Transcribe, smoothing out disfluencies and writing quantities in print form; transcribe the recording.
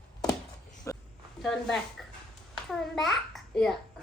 Turn back. Turn back. Yeah.